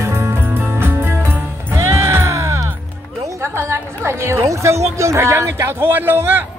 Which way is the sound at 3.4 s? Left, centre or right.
Right.